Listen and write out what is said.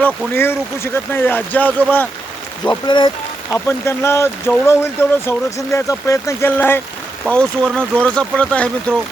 कोणीही रोखू शकत नाही. आजी आजोबा झोपलेले आहेत. आपण त्यांना जेवढं होईल तेवढं संरक्षण द्यायचा प्रयत्न केलेला आहे. पाऊस वरनं जोराचा पडत आहे मित्रो.